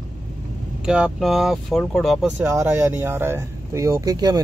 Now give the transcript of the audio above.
क्या अपना fault code वापस से आ रहा है या नहीं आ रहा है। तो ये ओके किया मैंने।